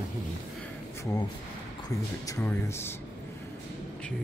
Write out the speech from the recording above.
For Queen Victoria's.